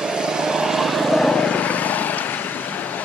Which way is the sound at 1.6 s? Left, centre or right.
Left.